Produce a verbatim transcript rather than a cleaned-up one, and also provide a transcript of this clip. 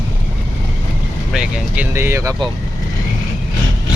เบรกยังกินดีอยู่ครับผม